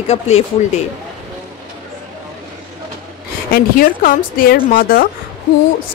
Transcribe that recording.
A playful day. And here comes their mother, who